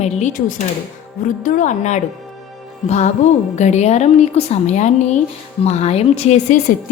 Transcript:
మళ్ళీ చూశాడు. వృద్ధుడు అన్నాడు, బాబు, గడియారం నీకు సమయాన్ని మాయం చేసే శక్తి.